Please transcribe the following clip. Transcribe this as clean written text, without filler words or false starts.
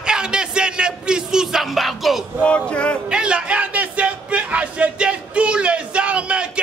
RDC n'est plus sous embargo. Et la RDC peut acheter tous les armes.